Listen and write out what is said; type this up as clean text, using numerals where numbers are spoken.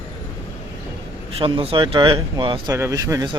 সন্ধ্যা 6টায় বা 6টা 20 মিনিট।